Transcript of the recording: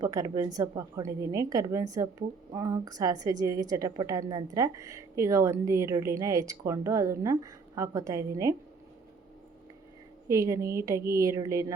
ಕರ್ಬೇವಿನ ಸೊಪ್ಪು ಹಾಕ್ಕೊಂಡಿದ್ದೀನಿ. ಕರ್ಬೇವಿನ ಸೊಪ್ಪು, ಸಾಸಿವೆ, ಜೀರಿಗೆ ಚಟಪಟ ಆದ ನಂತರ ಈಗ ಒಂದು ಈರುಳ್ಳಿನ ಹೆಚ್ಕೊಂಡು ಅದನ್ನು ಹಾಕೋತಾ ಇದ್ದೀನಿ. ಈಗ ನೀಟಾಗಿ ಈರುಳ್ಳಿನ.